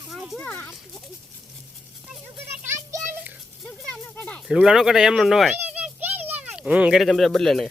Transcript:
લુગડા ન કઢાય, એમનો નવાય. ઘરે તમે બધા બદલે ને.